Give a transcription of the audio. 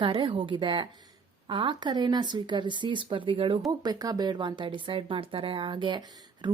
ಕರೆ ಹೋಗಿದೆ. ಆ ಕರೆನ ಸ್ವೀಕರಿಸಿ ಸ್ಪರ್ಧಿಗಳು ಹೋಗ್ಬೇಕಾ ಬೇಡವಾ ಅಂತ ಡಿಸೈಡ್ ಮಾಡ್ತಾರೆ. ಹಾಗೆ.